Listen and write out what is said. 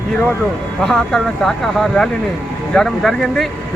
ఈరోజు మహాకరుణ శాకాహార ర్యాలీని చేయడం జరిగింది.